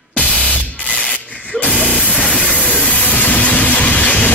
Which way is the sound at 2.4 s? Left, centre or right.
Left.